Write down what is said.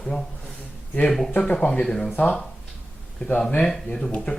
얘 목적격 관계대명사, 그 다음에 얘도 목적격.